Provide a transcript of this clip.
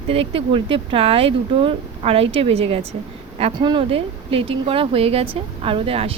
দেখতে দেখতে ঘড়িতে প্রায় 2টো 2:30 বেজে গেছে। এখন ওদের প্লেটিং করা হয়ে গেছে আর ওদের।